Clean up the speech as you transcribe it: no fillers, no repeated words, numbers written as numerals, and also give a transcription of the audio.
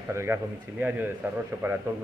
Para el gas domiciliario, desarrollo para todo el